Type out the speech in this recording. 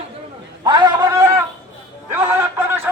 ভাই বোনেরা, এবং আপনাদের।